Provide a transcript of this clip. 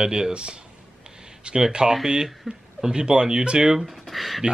Ideas. Just gonna copy from people on YouTube.